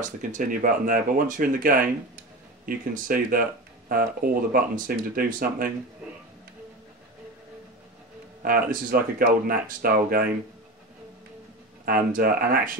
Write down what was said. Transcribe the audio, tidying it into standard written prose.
Press the continue button there, but once you're in the game, you can see that all the buttons seem to do something. This is like a Golden Axe style game, and actually.